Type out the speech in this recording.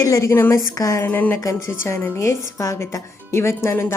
ಎಲ್ಲರಿಗೂ ನಮಸ್ಕಾರ. ನನ್ನ ಕನಸು ಚಾನಲ್ಗೆ ಸ್ವಾಗತ. ಇವತ್ತು ನಾನೊಂದು